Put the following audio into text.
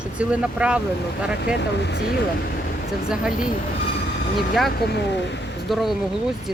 Що ціленаправленно та ракета летіла, це взагалі ні в якому здоровому глузді.